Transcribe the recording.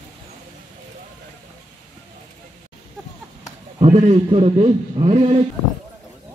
அதனைத் தொடர்ந்து அரியாலை.